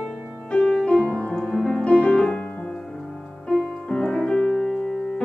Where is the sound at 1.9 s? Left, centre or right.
Left.